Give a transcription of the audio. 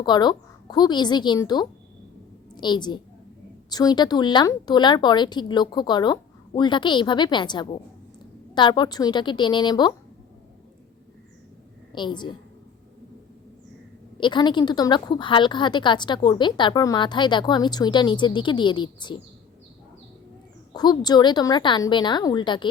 করো, খুব ইজি কিন্তু। এই যে ছুঁইটা তুললাম, তোলার পরে ঠিক লক্ষ্য করো উলটাকে এইভাবে পেঁচাবো, তারপর ছুঁইটাকে টেনে নেব। এই যে এখানে কিন্তু তোমরা খুব হালকা হাতে কাজটা করবে। তারপর মাথায় দেখো আমি ছুঁইটা নিচের দিকে দিয়ে দিচ্ছি, খুব জোরে তোমরা টানবে না উলটাকে।